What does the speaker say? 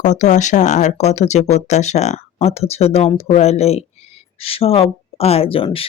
কত আশা আর কত যে প্রত্যাশা, অথচ দম ফুরাইলেই সব আয়োজন।